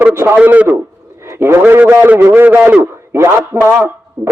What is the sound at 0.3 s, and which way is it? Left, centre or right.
Speech, right.